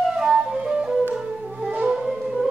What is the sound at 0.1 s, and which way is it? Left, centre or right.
Flute, centre.